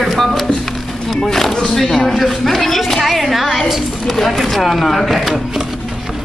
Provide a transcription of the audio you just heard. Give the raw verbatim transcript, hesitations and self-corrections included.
Publix. We'll see you in just a minute. You can just tie a knot. I can tie a knot. Okay.